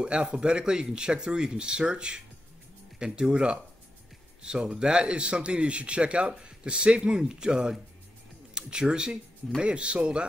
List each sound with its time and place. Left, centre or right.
0.0 s a man's voice: right